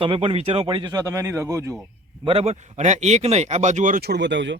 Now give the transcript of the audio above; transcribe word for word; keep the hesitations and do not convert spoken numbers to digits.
તમે પણ વિચારવા પડી જશો. આ તમે એની રગો જુઓ, બરાબર? અને આ એક નહીં, આ બાજુવાળો છોડ બતાવજો.